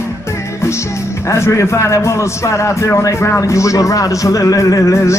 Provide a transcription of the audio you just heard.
That's where you find that one little spot out there on that ground and you wiggle around just a little, little, little, little.